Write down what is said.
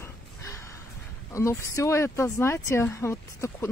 Но все это, знаете, вот такой.